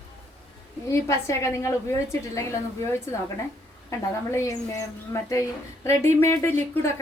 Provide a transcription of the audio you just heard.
ഈ പശയൊക്കെ നിങ്ങൾ ഉപയോഗിച്ചിട്ടില്ലെങ്കിൽ ഒന്ന് ഉപയോഗിച്ച് നോക്കണേ. കണ്ടോ, നമ്മൾ ഈ മറ്റേ ഈ റെഡിമെയ്ഡ് ലിക്വിഡൊക്കെ.